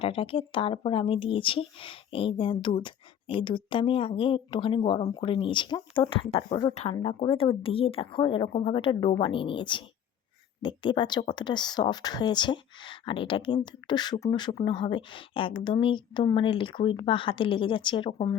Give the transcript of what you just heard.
আটাটাকে। তারপর আমি দিয়েছি এই দুধ। এই দুধটা আমি আগে একটুখানি গরম করে নিয়েছিলাম, তো তারপর ঠান্ডা করে তারপর দিয়ে দেখো এরকমভাবে একটা ডো বানিয়ে নিয়েছি। দেখতেই পাচ্ছ কতটা সফট হয়েছে। আর এটা কিন্তু একটু শুকনো শুকনো হবে, একদমই একদম মানে লিকুইড বা হাতে লেগে যাচ্ছে এরকম।